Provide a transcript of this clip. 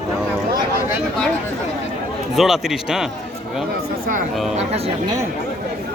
জোড়া 30 না? ও।